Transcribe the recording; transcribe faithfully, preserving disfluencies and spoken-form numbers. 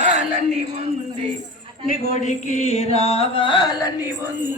రావాలని ఉంది, నీ గుడికి రావాలని ఉంది.